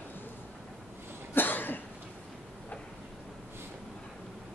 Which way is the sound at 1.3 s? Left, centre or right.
Left.